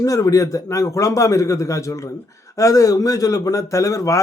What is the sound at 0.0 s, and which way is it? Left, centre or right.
A man's voice, left.